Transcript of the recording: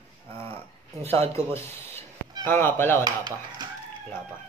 Yung sahod ko, boss. Ah, nga pala, wala pa. Wala pa.